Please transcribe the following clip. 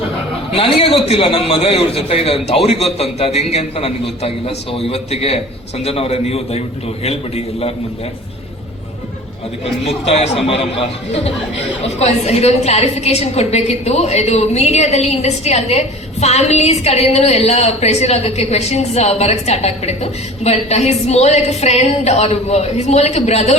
ನನಗೆ ಗೊತ್ತಿಲ್ಲ ನನ್ನ ಮದುವೆ ಇವ್ರ ಜೊತೆ ಇದೆ ಅಂತ. ಅವ್ರಿಗೆ ಗೊತ್ತಂತೆ. ಅದು ಹೆಂಗೆ ಅಂತ ನನಗೆ ಗೊತ್ತಾಗಿಲ್ಲ. ಸೊ ಇವತ್ತಿಗೆ ಸಂಜನಾ ಅವರೇ, ನೀವು ದಯವಿಟ್ಟು ಹೇಳ್ಬಿಡಿ ಎಲ್ಲರ ಮುಂದೆ. ಅದಕ್ಕೊಂದು ಮುಕ್ತಾಯ ಸಮಾರಂಭ. ಕೋರ್ಸ್, ಇದೊಂದು ಕ್ಲಾರಿಫಿಕೇಶನ್ ಕೊಡ್ಬೇಕಿತ್ತು. ಇದು ಮೀಡಿಯಾದಲ್ಲಿ, ಇಂಡಸ್ಟ್ರಿ ಅಲ್ಲದೆ ಫ್ಯಾಮಿಲೀಸ್ ಕಡೆಯಿಂದನೂ ಎಲ್ಲ ಪ್ರೆಷರ್ ಆಗೋಕ್ಕೆ ಕ್ವೆಶನ್ಸ್ ಬರಕ್ ಸ್ಟಾರ್ಟ್ ಆಗ್ಬಿಟ್ಟಿತ್ತು. But he's more like a friend or he's more like a brother.